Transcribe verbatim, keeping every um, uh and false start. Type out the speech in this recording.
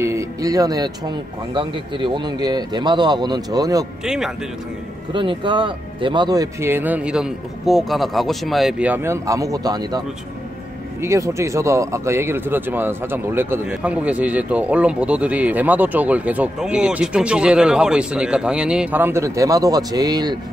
일 년에 총 관광객들이 오는 게 대마도하고는 전혀 게임이 안 되죠, 당연히. 그러니까 대마도의 피해는 이런 후쿠오카나 가고시마에 비하면 아무것도 아니다. 그렇죠. 이게 솔직히 저도 아까 얘기를 들었지만 살짝 놀랬거든요. 예. 한국에서 이제 또 언론 보도들이 대마도 쪽을 계속 너무 이게 집중 취재를 하고 있으니까 예. 당연히 사람들은 대마도가 제일